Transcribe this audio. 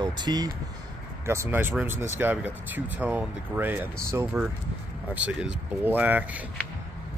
LT. Got some nice rims in this guy. We got the two-tone, the gray, and the silver. Obviously, it is black.